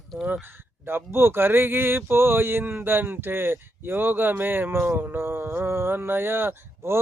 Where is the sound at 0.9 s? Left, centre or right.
Right.